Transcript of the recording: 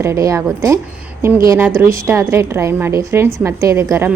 Ready ಆಗುತ್ತೆ. ನಿಮ್ಗೆ ಏನಾದರೂ ಇಷ್ಟ ಆದರೆ ಟ್ರೈ ಮಾಡಿ ಫ್ರೆಂಡ್ಸ್. ಮತ್ತು ಇದು ಗರಂ.